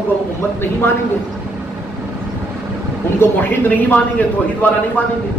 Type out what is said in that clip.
को उम्मत नहीं मानेंगे, उनको मुवह्हिद नहीं मानेंगे, तौहीद वाला नहीं मानेंगे।